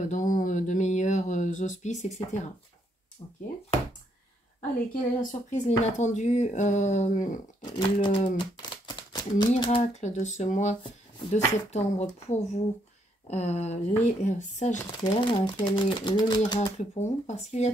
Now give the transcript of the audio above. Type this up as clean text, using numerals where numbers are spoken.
Dans de meilleurs auspices, etc. Ok. Allez, quelle est la surprise, l'inattendu, le miracle de ce mois de septembre pour vous, les Sagittaires? Quel est le miracle pour vous? Parce qu'il y a